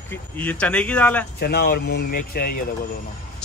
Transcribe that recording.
ये चने की दाल है, चना और मूंग मिक्स है, ये देखो दोनों।